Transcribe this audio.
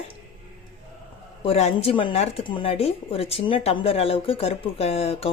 ஒரு 5 மணி நேரத்துக்கு முன்னாடி ஒரு சின்ன டம்ளர் அளவுக்கு கருப்பு.